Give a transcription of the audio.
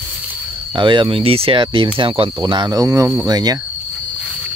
Bây giờ mình đi xe tìm xem còn tổ nào nữa không mọi người nhé.